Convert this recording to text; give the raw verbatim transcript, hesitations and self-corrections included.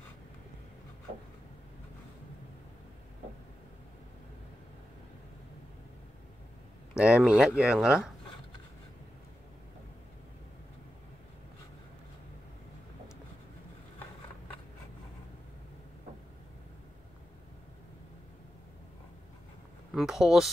兩面一樣㗎啦。咁棵。